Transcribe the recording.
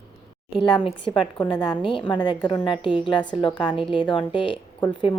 ఇలా మిక్సీ పట్టుకున్న దాన్ని మన దగ్గర ఉన్న టీ గ్లాసుల్లో కానీ లేదు అంటే కుల్ఫీ.